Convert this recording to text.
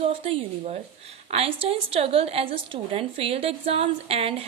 Of the universe. Einstein struggled as a student, failed exams and